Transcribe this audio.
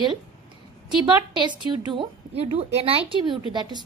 TBARS test you do NIT-BUT, that is